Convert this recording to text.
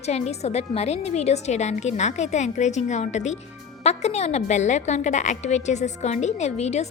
చేయండి, so that మరిన్ని videos చేయడానికి నాకైతే ఎంకరేజింగ్గా ఉంటుంది. పక్కనే ఉన్న బెల్ ఐకాన్ కూడా యాక్టివేట్ చేసేసుకోండి. నేను వీడియోస్.